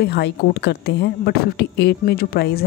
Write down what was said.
High court करते हैं, but 58 में जो प्राइस है।